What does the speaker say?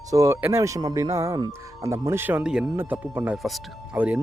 so என்ன விஷயம் அப்படின்னா, அந்த மனுஷன் வந்து என்ன தப்பு பண்ணார் ஃபஸ்ட்டு, அவர் என்ன